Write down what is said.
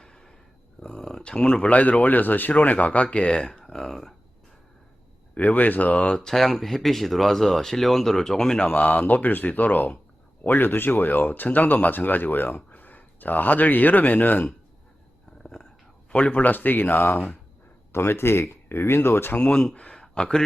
창문을 블라인드를 올려서 실온에 가깝게 외부에서 차양 햇빛이 들어와서 실내 온도를 조금이나마 높일 수 있도록 올려 두시고요. 천장도 마찬가지고요. 자, 하절기 여름에는 폴리플라스틱이나 도메틱, 윈도우 창문 아크릴.